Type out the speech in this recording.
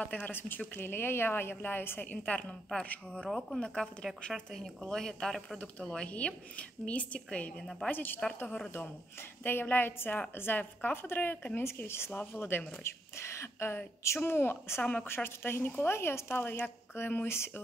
Герасимчук Лілія, я являюся інтерном першого року на кафедрі акушерства, гінекології та репродуктології в місті Києві на базі 4-го роддому, де являється зав кафедри Камінський В'ячеслав Володимирович. Чому саме акушерство та гінекологія стали якимось